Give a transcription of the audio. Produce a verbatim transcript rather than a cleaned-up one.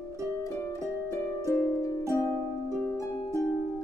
(no speech)